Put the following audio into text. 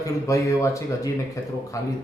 ખેડૂત ભાઈઓ એવા છે કે હજી એને ખેતરો ખાલી.